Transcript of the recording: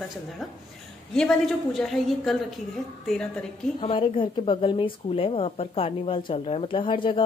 चल जाएगा। ये वाली जो पूजा है ये कल रखी गई है 13 तारीख की। हमारे घर के बगल में स्कूल है, वहाँ पर कार्निवाल चल रहा है, मतलब हर जगह।